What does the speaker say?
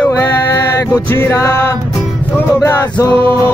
Ego tirar o brasão.